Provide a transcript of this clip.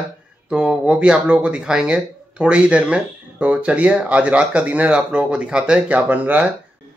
तो वो भी आप लोगों को दिखाएंगे थोड़ी ही देर में। तो चलिए आज रात का डिनर आप लोगों को दिखाते हैं क्या बन रहा है।